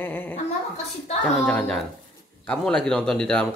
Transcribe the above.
Kan Mama kasih tahu. Jangan, jangan, jangan. Kamu lagi nonton di dalam.